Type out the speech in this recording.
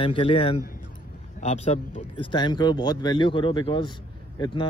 Time के लिए। And आप सब इस टाइम को बहुत वैल्यू करो, because इतना।